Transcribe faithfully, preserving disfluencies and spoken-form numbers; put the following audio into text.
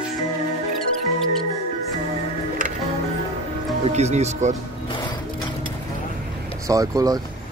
Look his new squad. Psycho life.